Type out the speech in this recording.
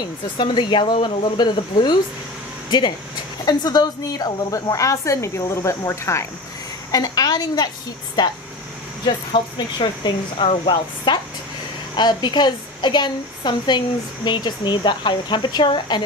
So some of the yellow and a little bit of the blues didn't. And so those need a little bit more acid, maybe a little bit more time. And adding that heat step just helps make sure things are well set, because again, some things may just need that higher temperature, and